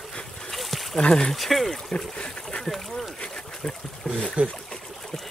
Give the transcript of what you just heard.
Dude, it hurt.